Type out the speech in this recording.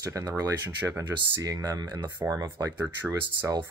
In the relationship and just seeing them in the form of like their truest self.